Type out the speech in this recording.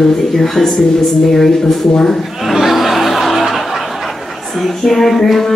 That your husband was married before? It's like, yeah, Grandma,